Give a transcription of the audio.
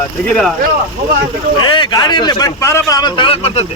ಏ ಗಾಡಿ ಇರ್ಲಿ, ಬಟ್ ಬಾರಪ್ಪ, ಆಮೇಲೆ ತಗೊಳಕ್ ಬರ್ತೈತಿ.